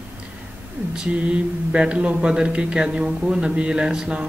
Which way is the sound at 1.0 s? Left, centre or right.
Right.